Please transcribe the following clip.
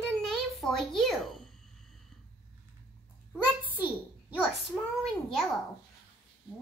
A name for you. Let's see. You are small and yellow.